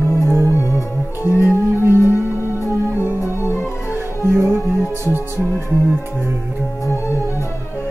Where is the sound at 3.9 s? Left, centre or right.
Right.